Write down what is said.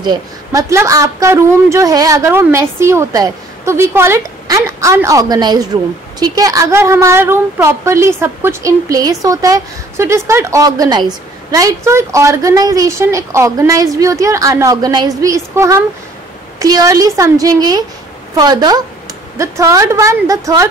है। मतलब आपका रूम जो है अगर वो मेसी होता है तो we call it an unorganised room, ठीक है। अगर हमारा रूम प्रॉपरली सब कुछ इन प्लेस होता है so it is called organised, right. So एक ऑर्गेनाइजेशन एक ऑर्गेनाइज्ड भी होती है और अनऑर्गेनाइज्ड भी, इसको हम क्लियरली समझेंगे further. The third.